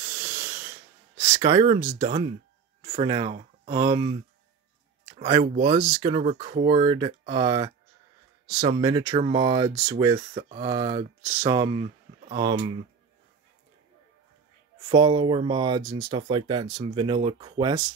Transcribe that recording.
Skyrim's done for now. I was gonna record some miniature mods with some follower mods and stuff like that, and some vanilla quests.